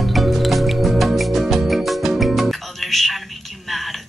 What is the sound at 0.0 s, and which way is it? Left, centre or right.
Music, centre.